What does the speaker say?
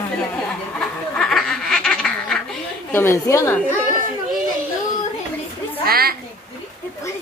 ¿Lo menciona? Ah.